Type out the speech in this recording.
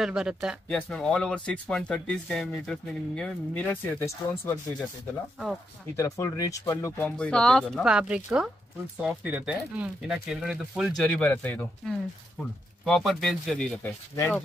ಬರುತ್ತೆ. Yes ma'am, all over 6.30 meters ನಿಮಗೆ mirrors ಇರುತ್ತೆ, ಸ್ಟೋನ್ಸ್ ವರ್ಕ್ ಇರುತ್ತೆ ಇದೆಲ್ಲ. ಈ ತರ ಫುಲ್ ರಿಚ್ ಪಲ್ಲು ಕಾಂಬೋ ಇರುತ್ತೆ. Soft fabric. Full soft ಇರುತ್ತೆ. ಇನ್ನ ಕೆಳಗಡೆ ಫುಲ್ ಜರಿ ಬರುತ್ತೆ ಇದು. Full copper base ಜರಿ ಇರುತ್ತೆ, ರೆಡ್.